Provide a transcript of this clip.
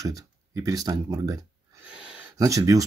И перестанет моргать. Значит, BIOS.